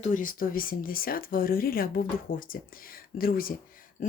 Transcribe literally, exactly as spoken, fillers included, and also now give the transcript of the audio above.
Турі сто вісімдесят в аерогрілі або в духовці. Друзі,